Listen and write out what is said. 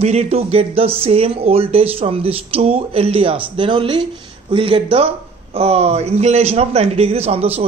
We need to get the same voltage from these two LDRs, then only we will get the inclination of 90 degrees on the